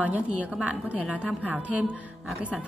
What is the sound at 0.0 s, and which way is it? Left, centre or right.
A woman's voice, right.